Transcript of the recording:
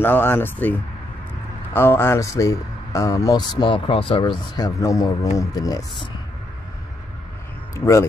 In all honesty, most small crossovers have no more room than this. Really.